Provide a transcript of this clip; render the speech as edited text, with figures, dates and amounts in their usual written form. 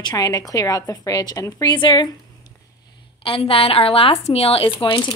Trying to clear out the fridge and freezer. And then our last meal is going to